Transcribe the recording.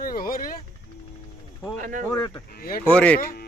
48.